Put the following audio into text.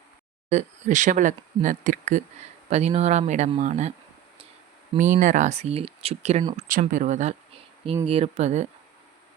ரிஷப லக்னத்திற்கு 11ஆம் இடமான மீன ராசியில் சுக்கிரன் உச்சம் பெறுவதால் இங்கு இருப்பது.